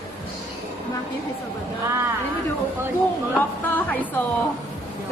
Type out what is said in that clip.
มากินไฮโซเบอร์เกอร์อันนี้มาดูกุ้ง lobster ไฮโซ